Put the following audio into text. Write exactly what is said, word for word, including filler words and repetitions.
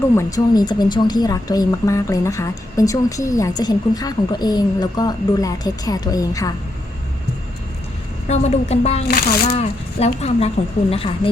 ดูเหมือนช่วงนี้จะเป็นช่วงที่รักตัวเองมากๆเลยนะคะ เป็นช่วงที่อยากจะเห็นคุณค่าของตัวเอง แล้วก็ดูแล take care ตัวเองค่ะ เรามาดูกันบ้างนะคะว่าแล้วความรักของคุณนะคะใน